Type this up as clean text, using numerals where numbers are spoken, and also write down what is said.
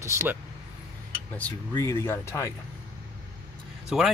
To slip unless you really got it tight. So what I